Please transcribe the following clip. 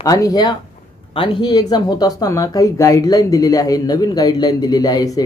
आणि ही एक्झाम होत असताना काही गाईडलाईन दिलेली आहे, नवीन गाईडलाईन दिलेली आहे.